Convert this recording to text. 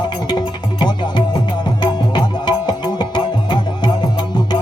મોજાર મોજાર વાદળાના નૂર પાડે પાડે તાળી. બંદૂક.